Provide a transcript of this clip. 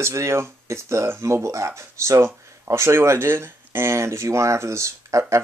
This video, it's the mobile app. So I'll show you what I did, and if you want after this.